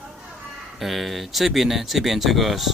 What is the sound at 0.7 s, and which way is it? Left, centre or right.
Speech, centre.